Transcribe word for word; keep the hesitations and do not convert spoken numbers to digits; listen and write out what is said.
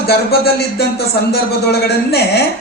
ಗರ್ಭದಲ್ಲಿದ್ದಂತ ಸಂದರ್ಭದೊಳಗಡೆನೆ.